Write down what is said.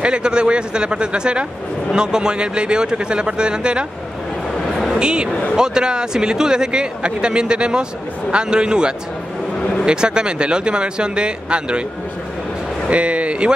El lector de huellas está en la parte trasera, no como en el Blade V8 que está en la parte delantera. Y otra similitud es de que aquí también tenemos Android Nougat. Exactamente, la última versión de Android. Igual.